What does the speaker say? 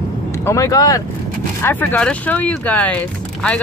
Oh my god, I forgot to show you guys. I